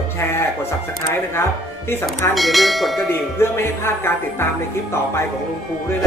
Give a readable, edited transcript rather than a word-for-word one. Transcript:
แชร์ กด Subscribe นะครับ ที่สำคัญอย่าลืมกดกระดิ่งเพื่อไม่ให้พลาดการติดตามในคลิปต่อไปของลุงภูด้วยนะ